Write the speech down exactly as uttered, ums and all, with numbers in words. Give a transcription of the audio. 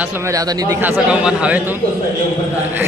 असल में ज़्यादा नहीं दिखा सका मन हवे तो।